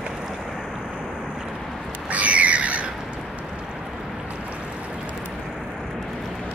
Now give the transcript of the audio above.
(no speech)